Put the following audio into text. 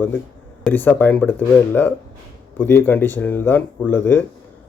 வந்து பெருசாக பயன்படுத்தவே இல்லை, புதிய கண்டிஷனில் தான் உள்ளது.